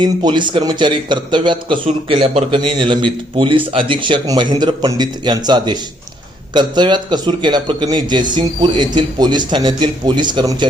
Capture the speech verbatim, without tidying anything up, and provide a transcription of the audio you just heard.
तीन पोलीस कर्मचारी कर्तव्यात कसूर केल्याप्रकरणी निलंबित, पोलीस अधीक्षक महेंद्र पंडित यांचा आदेश. कर्तव्यात कसूर केल्याप्रकरणी जयसिंगपूर येथील पोलीस ठाण्यातील पोलीस कर्मचारी.